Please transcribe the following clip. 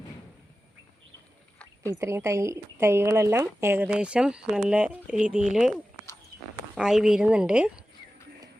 ഇത്രയും തൈകളെല്ലാം ഏകദേശം നല്ല രീതിയിൽ ആയി വരുന്നുണ്ട്.